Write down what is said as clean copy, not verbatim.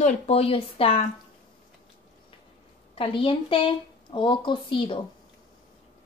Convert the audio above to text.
El pollo está caliente o cocido.